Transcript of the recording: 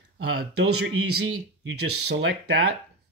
Those are easy. You just select that.